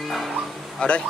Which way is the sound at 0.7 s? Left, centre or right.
Left.